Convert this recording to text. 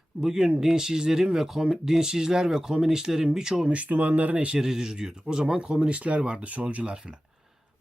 Bugün dinsizler ve komünistlerin birçoğu Müslümanların eseridir diyordu. O zaman komünistler vardı, solcular filan.